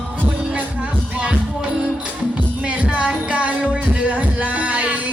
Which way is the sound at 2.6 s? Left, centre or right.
Right.